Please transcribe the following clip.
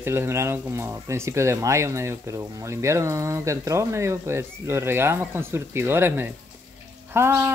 Lo sembraron como a principios de mayo, me dijo, pero como el invierno nunca entró, me dijo, pues lo regábamos con surtidores, me dijo.